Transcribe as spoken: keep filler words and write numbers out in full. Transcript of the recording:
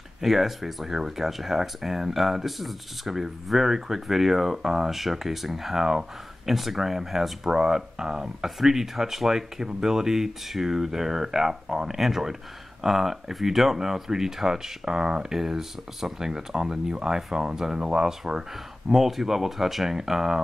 Hey guys, Faisal here with Gadget Hacks, and uh, this is just going to be a very quick video uh, showcasing how Instagram has brought um, a three D Touch-like capability to their app on Android. Uh, if you don't know, three D Touch uh, is something that's on the new iPhones, and it allows for multi-level touching. Uh,